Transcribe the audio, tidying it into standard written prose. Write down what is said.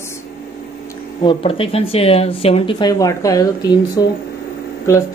और प्रत्येक फैन 75 वाट का है, तो 300 प्लस।